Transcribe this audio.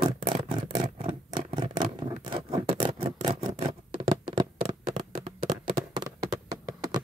(no speech)